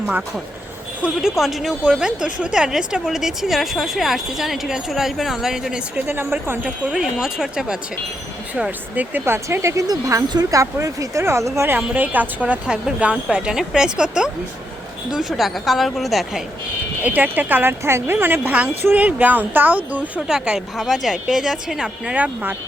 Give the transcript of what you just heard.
মাখন। Full video continue করবেন। তো শুরুতে অ্যাড্রেসটা বলে দিচ্ছি, যারা সরাসরি আসতে চান ঠিকানা চলে আসবেন। অনলাইনের জন্য স্ক্রিনের নাম্বার কন্ট্যাক্ট করবেন, ইমো হোয়াটসঅ্যাপ আছে। শর্টস দেখতে পাচ্ছেন, এটা কিন্তু ভাঙচুর কাপড়ের ভিতরে all over embroidery কাজ করা থাকবে গ্রাউন্ড প্যাটার্নে। প্রাইস কত? 200 টাকা। কালারগুলো দেখাই, এটা একটা কালার থাকবে, মানে ভাঙচুরের গ্রাউন্ড, তাও 200 টাকায় ভাবা যায়, পেয়ে যাচ্ছেন আপনারা।